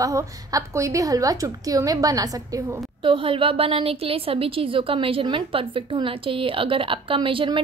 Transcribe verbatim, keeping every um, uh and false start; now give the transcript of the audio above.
हो, आप कोई भी हलवा चुटकियों में बना सकते हो। तो हलवा बनाने के लिए सभी चीज़ों का मेजरमेंट परफेक्ट होना चाहिए। अगर आपका मेजरमेंट